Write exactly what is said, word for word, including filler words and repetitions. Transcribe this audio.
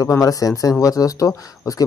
रुपये हमारा सेंक्शन हुआ था दोस्तों। उसके।